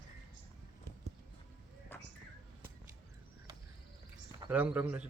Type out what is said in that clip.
Ram Ram.